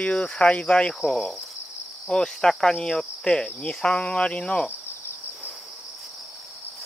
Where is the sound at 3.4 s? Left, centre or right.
Centre.